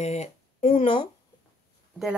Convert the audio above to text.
Uno de